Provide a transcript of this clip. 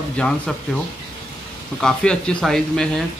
आप जान सकते हो। तो काफ़ी अच्छे साइज़ में है।